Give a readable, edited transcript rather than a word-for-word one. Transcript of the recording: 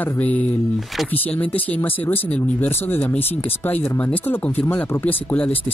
Marvel. Oficialmente sí hay más héroes en el universo de The Amazing Spider-Man, esto lo confirma la propia secuela de este.